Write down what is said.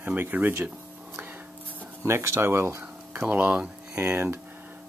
and make it rigid. Next I will come along and